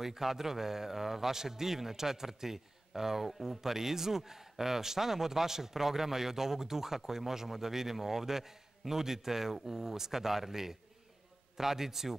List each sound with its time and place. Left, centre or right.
0.0 s a man's voice: centre